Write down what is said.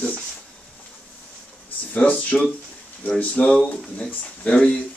The first shoot very slow, the next very